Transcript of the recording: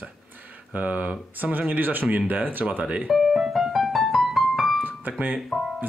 Samozřejmě, když začnu jinde, třeba tady, tak mi